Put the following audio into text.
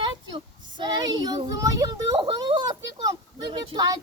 Третю серію з моїм другом Ростиком. Пам'ятайте.